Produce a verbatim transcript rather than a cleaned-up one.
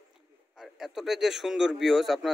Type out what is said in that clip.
আর এতটাই যে সুন্দর বিয়স আপনার।